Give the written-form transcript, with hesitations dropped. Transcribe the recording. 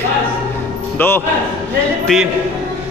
2, 3।